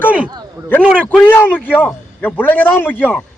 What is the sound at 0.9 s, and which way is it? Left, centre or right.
A man's voice, centre.